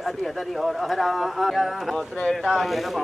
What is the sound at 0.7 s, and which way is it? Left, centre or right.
Speech, centre.